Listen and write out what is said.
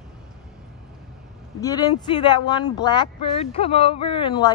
You didn't see that one blackbird come over and